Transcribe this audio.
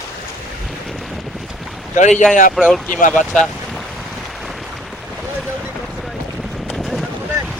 ચડી જાય આપણે હોલકીમાં પાછા.